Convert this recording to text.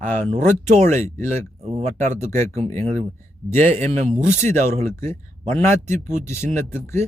நுரைச்சோலை இதில் வட்டாரத்துக்கு கேட்கும் எங்களுக்கு JMM Murshid அவர்களுக்கு வண்ணாத்தி பூச்சி சின்னத்துக்கு.